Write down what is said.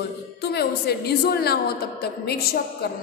तुम्हें उसे डिजोल्व ना हो तब तक मिक्सअप करना।